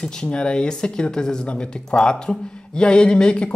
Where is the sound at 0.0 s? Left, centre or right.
Left.